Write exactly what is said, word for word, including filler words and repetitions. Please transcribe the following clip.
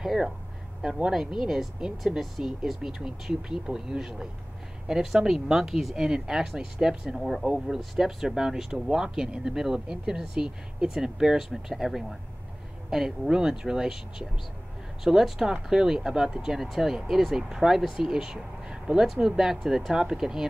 Peril. And what I mean is intimacy is between two people usually. And if somebody monkeys in and accidentally steps in or oversteps their boundaries to walk in in the middle of intimacy, it's an embarrassment to everyone. And it ruins relationships. So let's talk clearly about the genitalia. It is a privacy issue. But let's move back to the topic at hand.